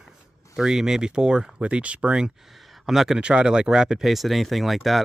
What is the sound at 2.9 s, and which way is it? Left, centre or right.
Speech, centre.